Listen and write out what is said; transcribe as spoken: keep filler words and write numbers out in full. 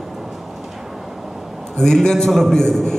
அது இல்லைன்னு சொல்ல முடியாது.